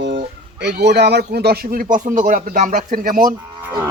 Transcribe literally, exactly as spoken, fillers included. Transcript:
এই গরুটা আমার কোনো দর্শক যদি পছন্দ করে, আপনি দাম রাখছেন কেমন?